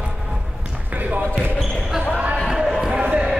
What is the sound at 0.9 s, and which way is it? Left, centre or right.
Basketball bounce, right.